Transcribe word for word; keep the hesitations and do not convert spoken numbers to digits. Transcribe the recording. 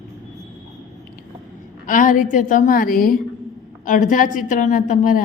આ રીતે તમારે અડધા ચિત્રના તમારે.